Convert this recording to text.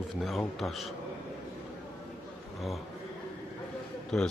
Główny ołtarz. O, to jest.